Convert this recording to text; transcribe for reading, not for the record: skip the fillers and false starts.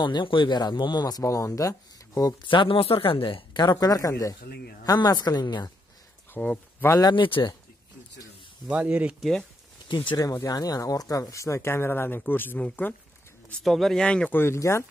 Ham qo'yib beradi, muammo emas balonda. Xo'p, задний мост lar qanday? Korobkalar qanday? Qilingan. Hammasi qilingan. Xo'p, vallar necha? Ikkinchi remont. Val R2, ikkinchi remont, ya'ni yana orqa shunday kameralarni ham ko'rishingiz mumkin. Stoplar yangi qo'yilgan.